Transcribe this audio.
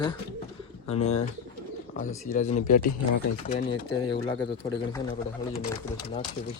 અને આ છે સિરાજની પેટી, એમાં કંઈ છે નહીં અત્યારે. એવું લાગે તો થોડી ઘણી છે ને આપણે હળીને એવું કદાચ નાખશું પછી.